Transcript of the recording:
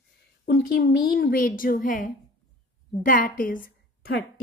उनकी mean veg जो है that is 30।